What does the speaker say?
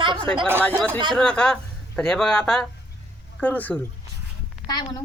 Subscribe करायला अजिबात विसरू नका. तर हे बघा, आता करू सुरू. काय म्हणू?